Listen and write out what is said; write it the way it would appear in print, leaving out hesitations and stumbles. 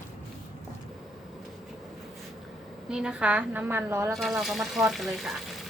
นี่นะคะ น้ำมันร้อนแล้วก็เราก็มาทอดกันเลยค่ะ